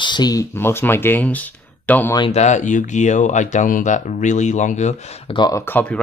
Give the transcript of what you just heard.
See most of my games. Don't mind that. Yu-Gi-Oh! I downloaded that really long ago. I got a copyright.